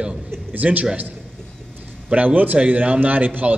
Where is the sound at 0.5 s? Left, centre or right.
Right.